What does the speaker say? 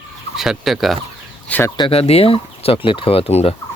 60 টাকা। 60 টাকা দিয়ে চকলেট খাওয়া তোমরা।